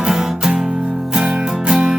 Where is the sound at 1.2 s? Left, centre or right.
Right.